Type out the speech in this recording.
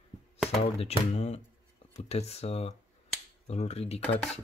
Sau, de ce nu, puteți să îl ridicați.